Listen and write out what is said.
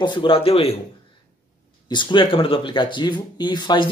Configurar deu erro. Exclui a câmera do aplicativo e faz de